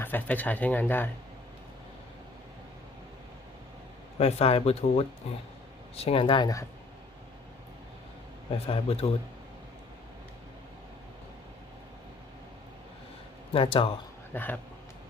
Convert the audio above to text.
แฟลชไฟฉายใช้งานได้ Wi-Fi Bluetooth ใช้งานได้นะครับ Wi-Fi Bluetooth หน้าจอนะครับ